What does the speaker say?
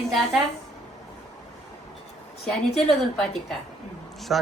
आता शानीचं लग्न पाहते का?